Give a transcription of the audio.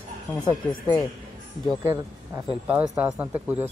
Vemos aquí este Joker afelpado, está bastante curioso.